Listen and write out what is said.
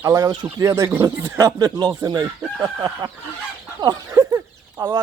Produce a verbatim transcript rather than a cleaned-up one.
আল্লাহ কাছে শুক্রিয়া আদায় করেন যে আপনার লসে নাই। আল্লাহ।